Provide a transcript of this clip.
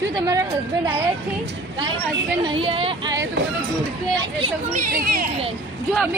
શું તમારા હસબન્ડ આયા છે? હસબન્ડ નહીં આયા. આયા તો મને જોડશે એટલે હું. જો અમે.